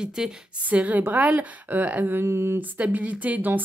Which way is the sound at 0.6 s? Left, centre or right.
Right.